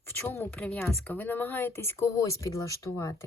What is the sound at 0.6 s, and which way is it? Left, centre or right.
Speech, left.